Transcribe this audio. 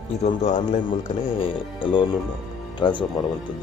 ಇದೊಂದು ಆನ್ಲೈನ್ ಮೂಲಕನೇ ಲೋನನ್ನು ಟ್ರಾನ್ಸ್ಫರ್ ಮಾಡುವಂಥದ್ದು.